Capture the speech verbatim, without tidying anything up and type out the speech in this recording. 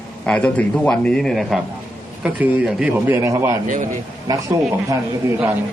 อ่าจนถึงทุกวันนี้เนี่ยนะครับ ก็คืออย่างที่ผมเรียนนะครับว่า นักสู้ของท่านก็คือทาง